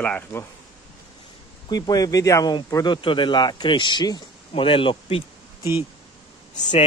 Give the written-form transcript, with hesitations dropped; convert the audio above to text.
Largo. Qui poi vediamo un prodotto della Cresci, modello PT6.